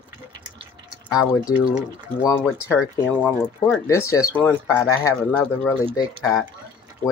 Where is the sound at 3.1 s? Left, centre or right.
Centre.